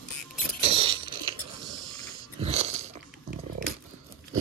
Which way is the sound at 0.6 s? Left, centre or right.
Centre.